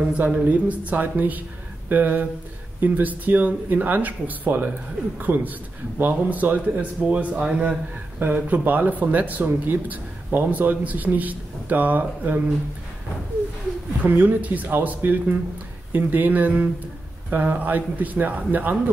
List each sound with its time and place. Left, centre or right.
0.0 s a man's voice: right
8.2 s speech: right
14.0 s speech: right